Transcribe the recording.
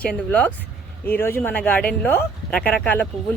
Chandu vlogs. ఈరోజు మన గార్డెన్లో రకరకాల పువ్వులు.